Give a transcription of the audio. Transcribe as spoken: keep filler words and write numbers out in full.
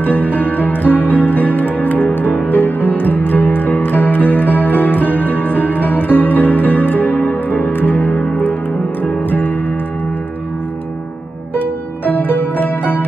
(no speech)